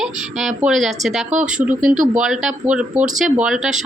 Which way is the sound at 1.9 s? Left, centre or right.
Right.